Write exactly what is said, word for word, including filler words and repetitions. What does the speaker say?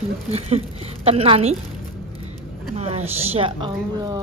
Tenan nih. Masya Allah.